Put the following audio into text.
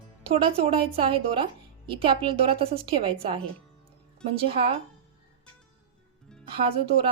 थोडाच ओढायचा आहे दोरा. इथे आपल्याला दोरा तसंच ठेवायचा आहे, म्हणजे हा जो दोरा.